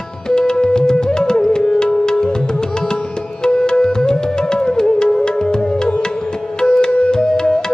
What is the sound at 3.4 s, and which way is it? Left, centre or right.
Music, left.